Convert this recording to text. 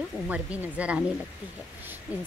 उम्र भी नज़र आने लगती है। इन।